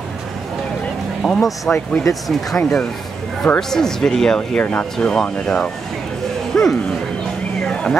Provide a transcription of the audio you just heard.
Almost like we did some kind of versus video here not too long ago. I'm